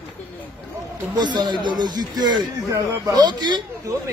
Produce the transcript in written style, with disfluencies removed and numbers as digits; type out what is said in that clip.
Kobosana idéologie te. Oki.